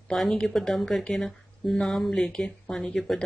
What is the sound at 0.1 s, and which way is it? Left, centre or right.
A woman's voice, centre.